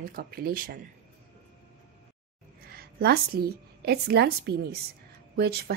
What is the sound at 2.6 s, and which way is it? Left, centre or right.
A woman's voice, right.